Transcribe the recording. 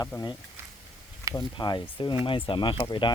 ตรงนี้ ต้นไผ่ซึ่งไม่สามารถเข้าไปได้